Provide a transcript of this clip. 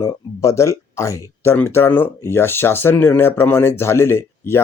बदल आहे. तर मित्रांनो, या शासन निर्णयाप्रमाणे झालेले या.